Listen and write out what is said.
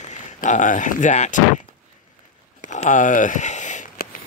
That.